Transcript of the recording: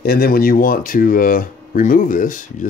And then when you want to remove this, you just